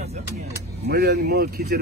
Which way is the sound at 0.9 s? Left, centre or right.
Right.